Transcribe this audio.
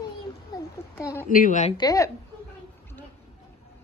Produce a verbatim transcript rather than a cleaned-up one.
You liked it?